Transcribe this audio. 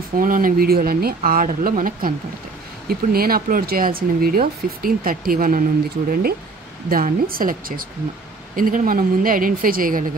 ఫోన్లో ఉన్న వీడియోలన్నీ ఆర్డర్లో మనకు కనపడతాయి. ఇప్పుడు నేను అప్లోడ్ చేయాల్సిన వీడియో 1531 అని ఉంది చూడండి, దాన్ని సెలెక్ట్ చేసుకున్నాం. ఎందుకంటే మనం ముందే ఐడెంటిఫై చేయగలగాలి.